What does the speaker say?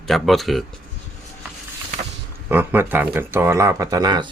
จับบ่ถืก เนาะ มาตามกันต่อลาวพัฒนา